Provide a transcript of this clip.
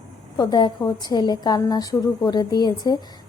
তো দেখো ছেলে কান্না শুরু করে দিয়েছে।